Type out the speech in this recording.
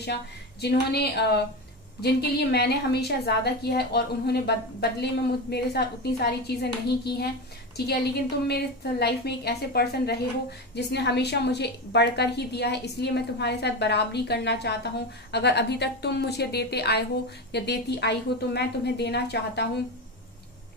जिनके लिए मैंने हमेशा ज़्यादा किया है और उन्होंने बदले में मेरे साथ उतनी सारी चीज़ें नहीं की हैं, ठीक है। लेकिन तुम मेरे लाइफ में एक ऐसे पर्सन रहे हो जिसने हमेशा मुझे बढ़कर ही दिया है, इसलिए मैं तुम्हारे साथ बराबरी करना चाहता हूँ। अगर अभी तक तुम मुझे देते आए हो या देती आई हो तो मैं तुम्हें देना चाहता हूँ।